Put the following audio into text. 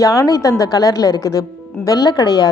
யானை தந்த கலரில் இருக்குது, வெள்ளை கிடையாது.